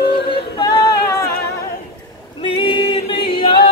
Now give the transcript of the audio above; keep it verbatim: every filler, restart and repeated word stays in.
Lead me on.